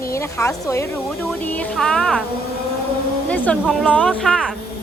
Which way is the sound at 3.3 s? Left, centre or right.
Centre.